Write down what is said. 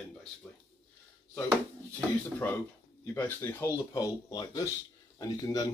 In basically. So to use the probe, you basically hold the pole like this, and you can then